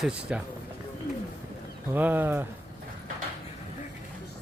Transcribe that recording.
진짜. 와.